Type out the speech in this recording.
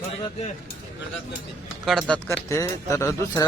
कडदात करते. तर दुसऱ्या.